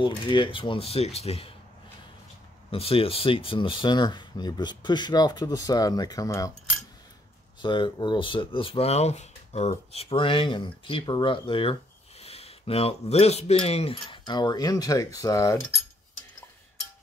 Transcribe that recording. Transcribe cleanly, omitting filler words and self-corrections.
Little GX160, and see it seats in the center, and you just push it off to the side and they come out. So we're going to set this valve or spring and keeper right there. Now this being our intake side,